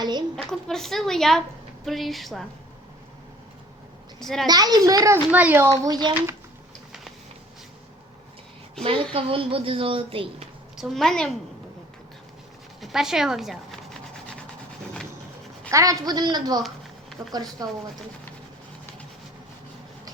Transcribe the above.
Як попросила, я прийшла. Заради. Далі ми розмальовуємо. У мене кавун буде золотий. Це в мене буде. Я перше його взяла. Коротше, будемо на двох використовувати.